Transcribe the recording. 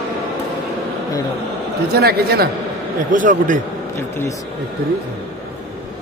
ଏଇଟା। କେତେ ନା, କେତେ ନା? 21 ଗୁଟେ। 31। 31।